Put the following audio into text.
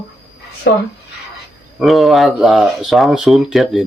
สอง หรือว่า 207 นี่